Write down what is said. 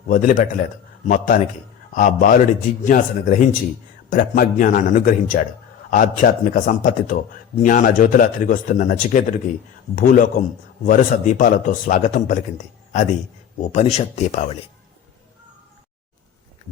వదిలిపెట్టలేదు. మొత్తానికి ఆ బాలుడి జిజ్ఞాసను గ్రహించి బ్రహ్మజ్ఞానాన్ని అనుగ్రహించాడు. ఆధ్యాత్మిక సంపత్తితో జ్ఞాన జ్యోతిలా తిరిగొస్తున్న నచికేతుడికి భూలోకం వరుస దీపాలతో స్వాగతం పలికింది. అది ఉపనిషత్ దీపావళి.